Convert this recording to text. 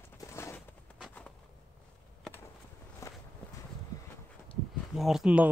Артындагы.